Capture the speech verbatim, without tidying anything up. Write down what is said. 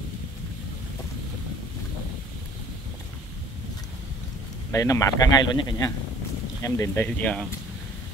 Đây nó mát cả ngày luôn nhé cả nhà. Em đến đây thì.